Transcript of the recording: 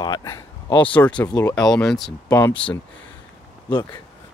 All sorts of little elements and bumps, and look.